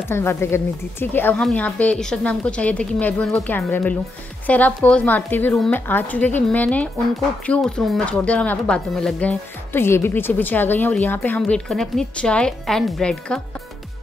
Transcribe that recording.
Personal बातें करनी थी, ठीक है। अब हम यहाँ पे इशरत मैम को चाहिए था कि मैं भी उनको कैमरे में लूँ। सर आप पोज मारते हुए रूम में आ चुके हैं कि मैंने उनको क्यों उस रूम में छोड़ दिया और हम यहाँ पे बातों में लग गए हैं, तो ये भी पीछे पीछे आ गई हैं। और यहाँ पे हम वेट कर रहे हैं अपनी चाय एंड ब्रेड का।